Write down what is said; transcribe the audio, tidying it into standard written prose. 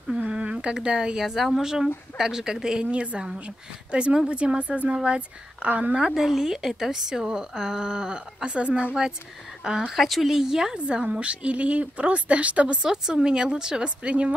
Когда я замужем, также когда я не замужем. То есть мы будем осознавать, а надо ли это все осознавать, хочу ли я замуж или просто чтобы социум меня лучше воспринимал.